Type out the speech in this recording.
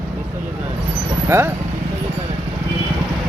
হ্যাঁ।